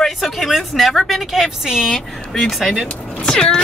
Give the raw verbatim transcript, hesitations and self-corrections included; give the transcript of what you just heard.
Alright, so Kaylin's never been to K F C. Are you excited? Sure.